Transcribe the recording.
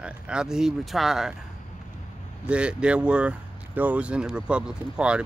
After he retired, there were those in the Republican Party.